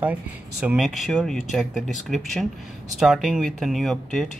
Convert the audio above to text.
So make sure you check the description. Starting with a new update.